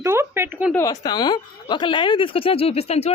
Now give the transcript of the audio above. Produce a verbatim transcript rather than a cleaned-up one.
పెట్టుకుంటూ వస్తాము. ఒక లైన్ తీసుకొచ్చినా చూపిస్తాను.